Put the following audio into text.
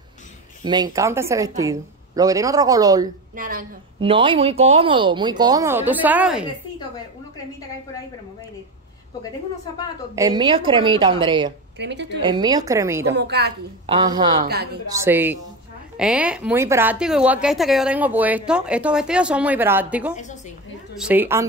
Me encanta ese vestido. Lo que tiene otro color. Naranja. No, y muy cómodo, tú sabes. Pero uno cremita que hay por ahí, pero me voy a ir. Porque tengo unos zapatos. El mío es cremita, Andrea. ¿Cremita es tuyo? El mío es cremita. Como kaki. Ajá. Kaki. Sí. Muy práctico, igual que este que yo tengo puesto. Estos vestidos son muy prácticos. Eso sí. Sí.